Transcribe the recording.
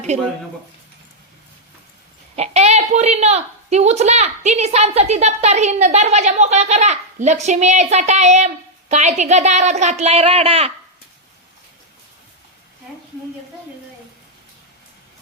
फिरू. ए पुरीनो, ती उचला तिन्ही सांच ती दप्तर हिन दरवाजा मोकळा करा. लक्ष्मी यायचा टाइम. काय ती गदारात घातलाय राडा. मुंग्या झालेलं आहे.